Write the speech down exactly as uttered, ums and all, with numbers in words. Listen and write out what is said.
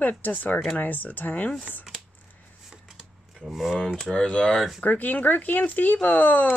Bit disorganized at times. Come on, Charizard. Grookey and Grookey and Thievul.